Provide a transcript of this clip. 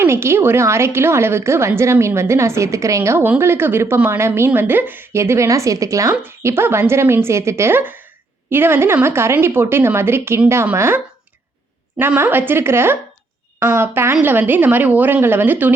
இன்னைக்கு ஒரு 1/2 கிலோ அளவுக்கு வஞ்சர மீன் வந்து நான் சேர்த்துக்கிறேங்க. உங்களுக்கு விருப்பமான மீன் வந்து எது வேணால் சேர்த்துக்கலாம். இப்போ வஞ்சர மீன் சேர்த்துட்டு இதை வந்து நம்ம கரண்டி போட்டு இந்த மாதிரி கிண்டாமல் நம்ம வச்சிருக்கிற பேனில் வந்து இந்த மாதிரி ஓரங்களில் வந்து துணி.